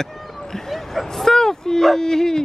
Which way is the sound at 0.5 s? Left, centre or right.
Centre.